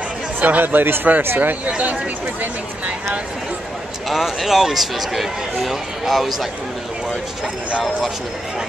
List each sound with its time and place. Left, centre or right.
0.4 s speech: right
1.7 s speech: right
4.1 s speech: centre